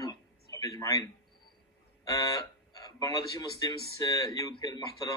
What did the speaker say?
আজমাইন। বাংলাদেশি মুসলিমস ইউকের মাহতারাম।